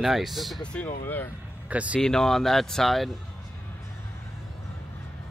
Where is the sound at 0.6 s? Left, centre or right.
Centre.